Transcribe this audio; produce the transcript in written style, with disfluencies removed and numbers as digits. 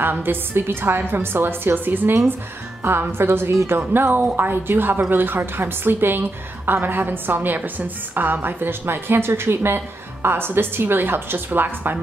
This Sleepytime from Celestial Seasonings. For those of you who don't know, I do have a really hard time sleeping, and I have insomnia ever since I finished my cancer treatment. So this tea really helps just relax my